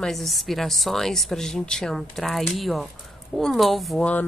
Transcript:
Mais inspirações pra gente entrar aí, ó, o novo ano.